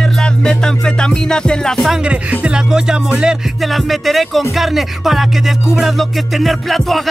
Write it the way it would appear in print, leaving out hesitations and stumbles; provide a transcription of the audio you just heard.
Las metanfetaminas en la sangre, te las voy a moler, te las meteré con carne para que descubras lo que es tener plato.